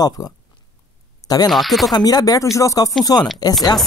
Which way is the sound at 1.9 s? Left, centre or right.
Left.